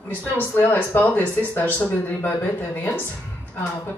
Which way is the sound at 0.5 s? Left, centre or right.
Left.